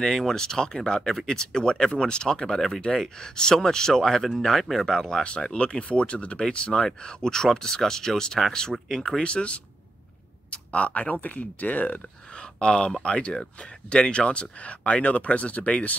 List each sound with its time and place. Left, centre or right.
0.0 s speech: centre
4.9 s speech: centre
6.7 s speech: centre
9.2 s speech: left
12.5 s speech: left